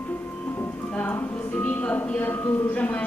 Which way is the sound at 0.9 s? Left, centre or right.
Left.